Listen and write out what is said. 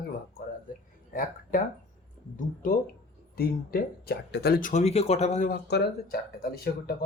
ভাগ করা আছে? একটা, দুটো, তিনটে, চারটে। তাহলে ছবিকে কটা ভাগে ভাগ করা আছে? চারটে। তাহলে সেটা।